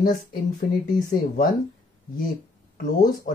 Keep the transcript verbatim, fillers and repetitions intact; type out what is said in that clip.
Minus infinity से one, ये close और।